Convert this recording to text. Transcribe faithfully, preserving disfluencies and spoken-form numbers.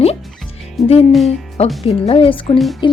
దీన్ని ఒక గిన్నెలో వేసుకుని.